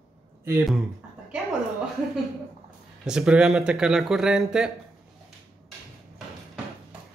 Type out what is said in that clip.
E Attacchiamolo! Se proviamo a attaccare la corrente.